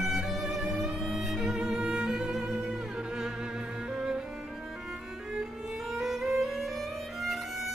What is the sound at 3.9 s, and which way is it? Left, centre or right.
Cello, centre.